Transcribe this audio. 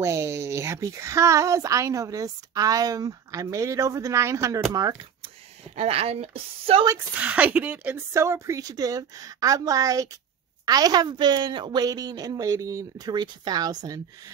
Because I noticed I made it over the 900 mark, and I'm so excited and so appreciative. I'm like, I have been waiting and waiting to reach 1,000.